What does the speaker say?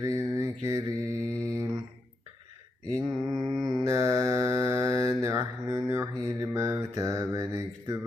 الكريم. إنا نحن نحيي الموتى ونكتب.